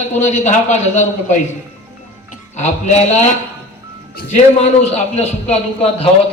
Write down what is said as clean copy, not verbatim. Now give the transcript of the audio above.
कोणाचे 10-5 हजार रुपये पाहिजे. आपल्याला जे माणूस आपल्या सुखादुखात धावत.